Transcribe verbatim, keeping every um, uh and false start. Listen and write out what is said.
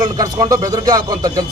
ಕರ್ಸ್ಕೊಂಡು ಬೆದರಿಕೆ ಹಾಕುವಂತ ಕೆಲಸ.